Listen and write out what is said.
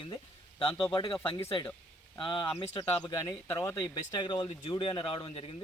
దాంతోపాటుగా fungicide అమిస్టో top కానీ, తర్వాత ఈ బెస్ట్ అగ్రో వాళ్ళది జూడి అని రావడం జరిగింది.